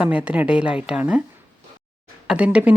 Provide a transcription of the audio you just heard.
സമയത്തിനിടയിലായിട്ടാണ്. അതിന്റെ.